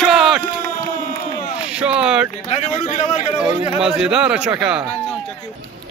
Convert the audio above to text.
شاټ شاټ او مزیدار چکا.